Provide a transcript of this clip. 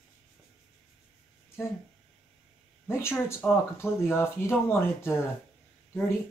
Okay. Make sure it's all completely off. You don't want it dirty.